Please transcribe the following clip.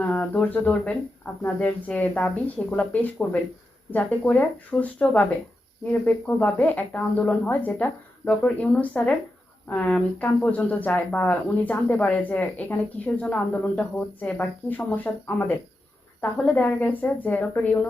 ধৈর্য ধরবেন, আপনাদের যে দাবি সেগুলো পেশ করবেন, যাতে করে সুষ্ঠুভাবে নিরপেক্ষভাবে একটা আন্দোলন হয়, যেটা ডক্টর ইউনূস স্যারের কান পর্যন্ত যায় বা উনি জানতে পারে যে এখানে কিসের জন্য আন্দোলনটা হচ্ছে বা কি সমস্যা আমাদের। তাহলে দেখা গেছে যে ডক্টর।